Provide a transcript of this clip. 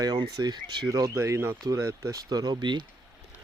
Przyrodę i naturę też to robi.